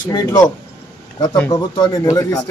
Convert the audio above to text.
మీట్లో గత ప్రభుత్వాన్ని నిలదీస్తే.